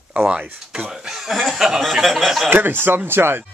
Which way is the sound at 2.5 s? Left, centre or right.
Right.